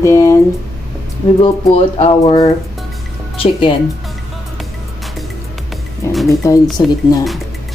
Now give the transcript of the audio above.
Then, we will put our chicken. Yan, lagay tayo dito sa gitna.